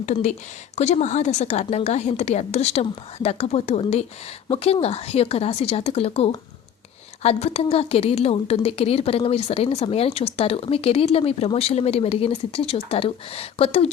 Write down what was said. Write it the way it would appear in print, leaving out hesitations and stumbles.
ఉంటుంది. కుజ మహాదశ కారణంగా ఎంతటి అదృష్టం దక్కబోతూ ఉంది. ముఖ్యంగా ఈ యొక్క రాశి జాతకులకు అద్భుతంగా కెరీర్లో ఉంటుంది. కెరీర్ పరంగా మీరు సరైన సమయాన్ని చూస్తారు. మీ కెరీర్లో మీ ప్రమోషన్లు మీరు మెరుగైన స్థితిని చూస్తారు. కొత్త